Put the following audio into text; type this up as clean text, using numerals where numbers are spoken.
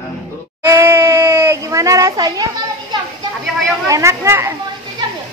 Gimana rasanya? Enak nggak?